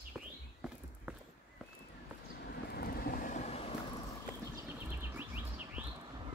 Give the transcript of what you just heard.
(no speech)